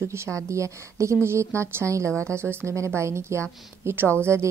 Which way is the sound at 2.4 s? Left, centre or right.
Right.